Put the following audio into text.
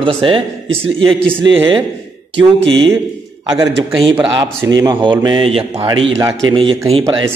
ज़बरदस्त है। इसलिए ये किस लिए है, क्योंकि अगर जब कहीं पर आप सिनेमा हॉल में या पहाड़ी इलाके में या कहीं पर ऐसे।